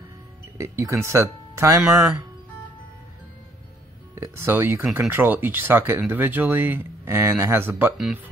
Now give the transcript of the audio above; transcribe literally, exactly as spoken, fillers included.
You can set timer, so you can control each socket individually, and it has a button.